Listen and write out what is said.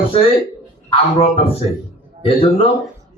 ব্যবসায়ী, আমরাও ব্যবসায়ী। এজন্য।